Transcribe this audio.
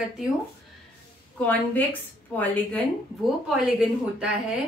करती हूँ। Convex polygon वो पॉलीगन होता है।